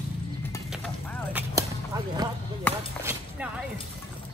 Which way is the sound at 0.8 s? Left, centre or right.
Centre.